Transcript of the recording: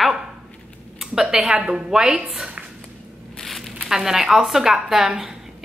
Out. But they had the white, and then I also got them